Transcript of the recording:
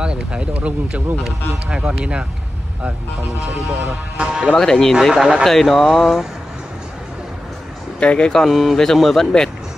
Bác có thể thấy độ rung, chống rung của hai con như thế nào. Còn mình sẽ đi bộ thôi. Thì các bác có thể nhìn thấy tán lá cây nó cái con V60 vẫn bệt.